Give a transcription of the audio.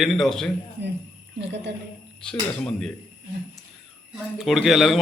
ബിരിയാണി ഉണ്ടോ കുറച്ച്? നിങ്ങൾക്ക്. ശരി, രസം മന്തിയായി കൊടുക്കുക എല്ലാവർക്കും.